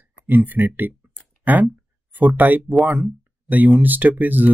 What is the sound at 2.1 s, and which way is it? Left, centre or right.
Speech, right.